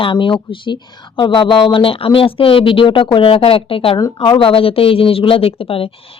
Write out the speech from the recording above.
আমিও খুশি, ওর বাবাও, মানে আমি আজকে এই ভিডিওটা করে রাখার একটাই কারণ, ওর বাবা যাতে এই জিনিসগুলো দেখতে পারে।